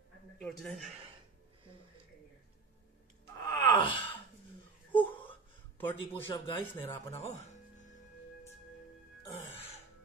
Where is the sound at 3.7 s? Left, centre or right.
Left.